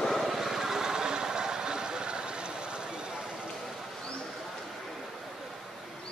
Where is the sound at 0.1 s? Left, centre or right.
Centre; by 3.3 s right.